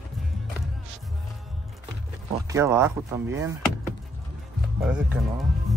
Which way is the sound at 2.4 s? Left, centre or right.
Centre.